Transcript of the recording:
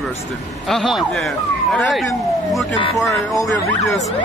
University. Yeah. And I've been looking for all your videos.